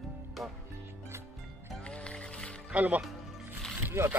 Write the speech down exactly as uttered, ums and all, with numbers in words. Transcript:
啊，看了吗？